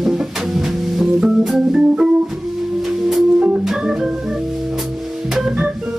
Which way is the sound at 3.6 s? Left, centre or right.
Centre.